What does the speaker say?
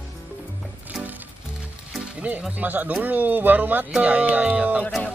Ini masak dulu baru mateng. Iya, tahu.